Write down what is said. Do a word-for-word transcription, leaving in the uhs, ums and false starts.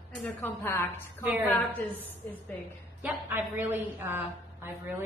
And they're compact. Very. Compact is, is big. Yep, I've really, uh, I've really